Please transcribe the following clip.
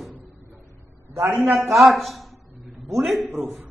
ગાડીના કાચ bullet proof.